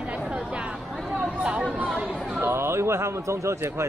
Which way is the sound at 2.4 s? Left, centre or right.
Right.